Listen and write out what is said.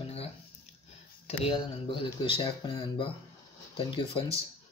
பண்ணுங்கள், தெரியாத நண்பர்களுக்கு ஷேர் பண்ணுங்கள் நண்பா. Thank you friends.